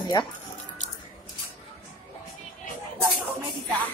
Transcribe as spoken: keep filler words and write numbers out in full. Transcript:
Ya.